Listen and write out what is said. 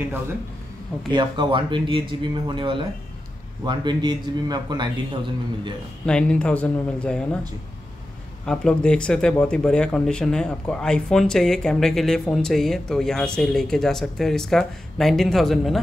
10,000। ये आपका 128 GB में होने वाला है। 128 GB में आपको 19,000 में मिल जाएगा। 19,000 में मिल जाएगा ना? जी। आप लोग देख सकते हैं, बहुत ही बढ़िया कंडीशन है। आपको आईफोन चाहिए, कैमरे के लिए फ़ोन चाहिए तो यहाँ से लेके जा सकते हैं। और इसका 19,000 में ना?